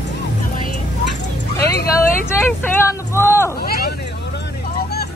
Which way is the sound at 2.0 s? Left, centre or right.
Centre.